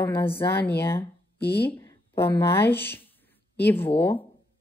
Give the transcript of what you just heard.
Помазания и помажь его.